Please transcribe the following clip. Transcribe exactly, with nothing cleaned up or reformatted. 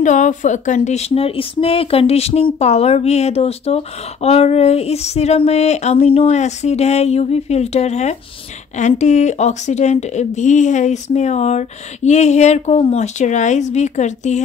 Of conditioner, इसमें conditioning power भी है दोस्तों। और इस सीरम में अमीनो एसिड है, यूवी फिल्टर है, एंटीऑक्सीडेंट भी है इसमें, और ये हेयर को मॉइस्चराइज भी करती है।